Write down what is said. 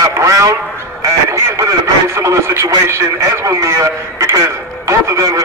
Brown, and he's been in a very similar situation as Mumia because both of them have